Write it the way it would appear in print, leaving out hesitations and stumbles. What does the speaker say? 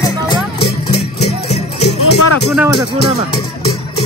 पार कुनामा छ, कुनामा।